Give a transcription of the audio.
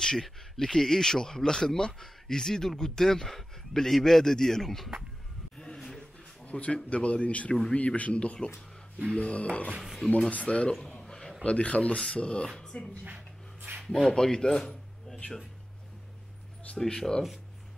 اللي كيعيشوا بلا خدمة يزيدوا لقدام بالعبادة ديالهم. خوتي دابا غادي نشريو ال billet باش ندخلوا ال monastero. غادي يخلص ما باغيتا ستريشا.